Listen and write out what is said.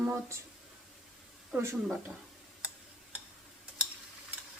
চামচ রসুন বাটা।